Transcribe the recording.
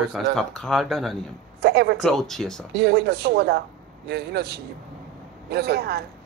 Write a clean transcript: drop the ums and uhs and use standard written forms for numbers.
And stop call Donna name. For everything. Clout chaser. Yeah, with the soda. Yeah, you know cheap. Give me a hand.